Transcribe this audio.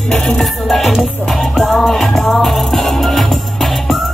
Make 'em whistle like a missile. Bomb, bomb.